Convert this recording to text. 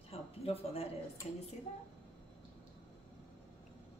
How beautiful that is. Can you see that?